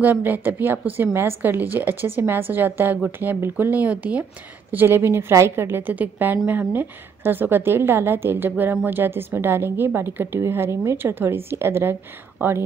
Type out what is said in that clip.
गर्म रहे तभी आप उसे मैश कर लीजिए, अच्छे से मैश हो जाता है, गुठलियाँ बिल्कुल नहीं होती है। तो चलिए अभी इन्हें फ्राई कर लेते हैं। तो एक पैन में हमने सरसों का तेल डाला है। तेल जब गर्म हो जाए तो इसमें डालेंगे बारीक कटी हुई हरी मिर्च और थोड़ी सी अदरक और।